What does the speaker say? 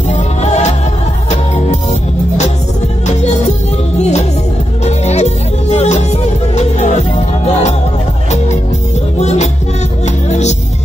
Just a little bit, just a little bit.